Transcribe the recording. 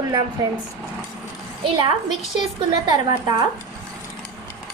Friends. ఇలా mix చేసుకున్న తర్వాత.